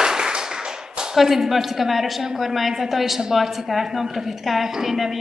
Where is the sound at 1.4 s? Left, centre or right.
Centre.